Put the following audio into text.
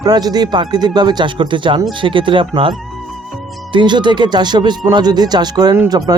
আপনারা যদি প্রাকৃতিকভাবে চাষ করতে চান সেক্ষেত্রে আপনার 300 থেকে 400 পিস পোনা যদি চাষ করেন আপনার।